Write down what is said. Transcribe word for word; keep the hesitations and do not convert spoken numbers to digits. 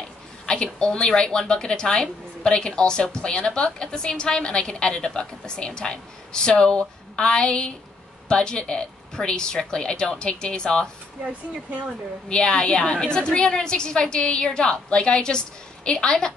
I can only write one book at a time, but I can also plan a book at the same time, and I can edit a book at the same time. So I budget it pretty strictly. I don't take days off. Yeah, I've seen your calendar. Yeah, yeah. It's a three hundred sixty-five day a year job. Like I just, it, I'm.